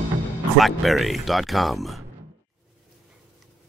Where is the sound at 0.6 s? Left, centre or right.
Centre.